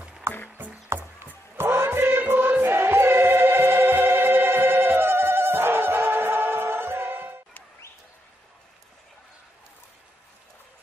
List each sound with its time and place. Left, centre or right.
0.3 s music: right
0.9 s music: right